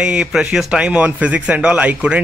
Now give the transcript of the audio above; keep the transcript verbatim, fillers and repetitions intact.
Precious time on physics and all. I couldn't.